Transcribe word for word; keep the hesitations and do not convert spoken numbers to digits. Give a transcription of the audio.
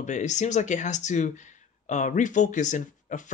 Bit. It seems like it has to uh, refocus and a